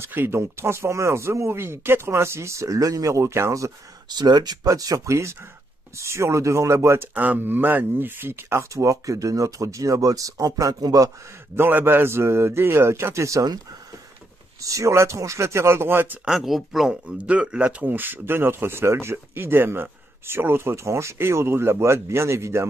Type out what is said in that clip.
Inscrit donc Transformers The Movie 86, le numéro 15, Sludge, pas de surprise. Sur le devant de la boîte, un magnifique artwork de notre Dinobots en plein combat dans la base des Quintessons. Sur la tranche latérale droite, un gros plan de la tronche de notre Sludge, idem sur l'autre tranche, et au dos de la boîte, bien évidemment.